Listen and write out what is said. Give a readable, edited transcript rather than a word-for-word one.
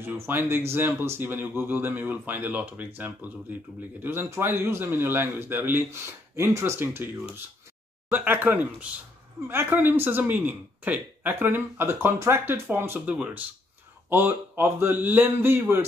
You find the examples, even you Google them, you will find a lot of examples of reduplicatives, and try to use them in your language. They're really interesting to use. The acronyms. Acronyms has a meaning. Okay, acronym are the contracted forms of the words or of the lengthy words.